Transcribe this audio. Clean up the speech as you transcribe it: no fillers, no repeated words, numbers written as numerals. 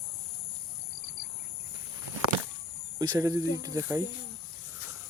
ওই সাইডে যদি একটু দেখাই।